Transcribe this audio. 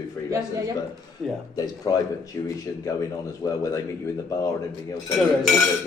Free lessons, but there's private tuition going on as well, where they meet you in the bar and everything else. So There is.